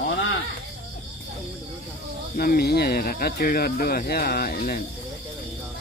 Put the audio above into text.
Nó mỹ nhà là cá chơi ra đùa thế à lên.